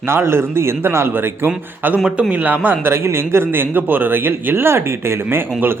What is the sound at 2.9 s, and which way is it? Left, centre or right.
Speech, right.